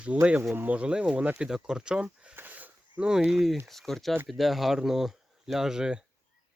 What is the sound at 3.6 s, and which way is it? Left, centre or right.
Speech, centre.